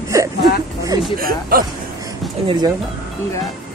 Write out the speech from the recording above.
Pak, permisi Pak. Oh, nyari siapa, Pak? Enggak.